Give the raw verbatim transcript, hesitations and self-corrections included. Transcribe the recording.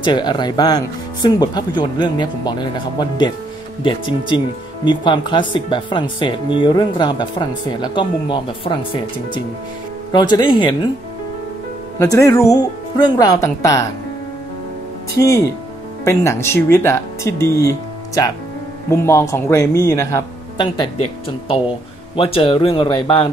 เจออะไรบ้าง ซึ่งบทภาพยนตร์เรื่องนี้ผมบอกได้เลยนะครับว่าเด็ด เด็ดจริงๆ มีความคลาสสิกแบบฝรั่งเศส มีเรื่องราวแบบฝรั่งเศส แล้วก็มุมมองแบบฝรั่งเศสจริงๆ เราจะได้เห็น เราจะได้รู้เรื่องราวต่างๆ ที่เป็นหนังชีวิตอะที่ดีจากมุมมองของเรมี่นะครับ ตั้งแต่เด็กจนโตว่าเจอเรื่องอะไรบ้าง